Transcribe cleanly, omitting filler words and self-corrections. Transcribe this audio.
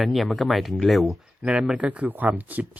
นั้นเนี่ยมันก็หมายถึงเร็วดังนั้นมันก็คือความคิด